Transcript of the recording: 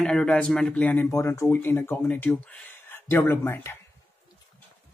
Advertisement play an important role in a cognitive development.